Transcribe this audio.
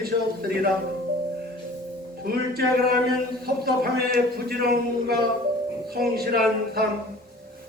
계셨으리라. 둘째, 그러면 섭섭함의 부지런과 성실한 삶.